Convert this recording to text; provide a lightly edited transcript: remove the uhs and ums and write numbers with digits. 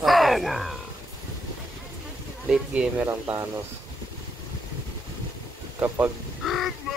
Late gamer ang Thanos. Kapag